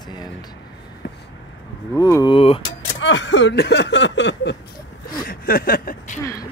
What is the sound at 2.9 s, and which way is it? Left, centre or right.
Speech, left.